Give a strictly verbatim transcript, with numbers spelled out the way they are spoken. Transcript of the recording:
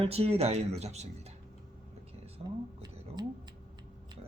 발치 라인으로 잡습니다. 이렇게 해서 그대로.